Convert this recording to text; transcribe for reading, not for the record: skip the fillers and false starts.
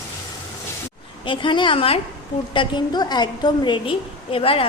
এখানে আমার পুরটা কিন্তু একদম রেডি। এবার।